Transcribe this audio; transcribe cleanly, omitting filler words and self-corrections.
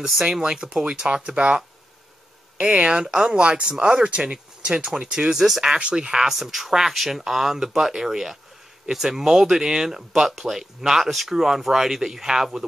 The same length of pull we talked about. And unlike some other 10/22s, this actually has some traction on the butt area. It's a molded in butt plate, not a screw-on variety that you have with the